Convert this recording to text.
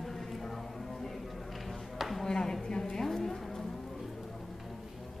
Buena gestión de agua.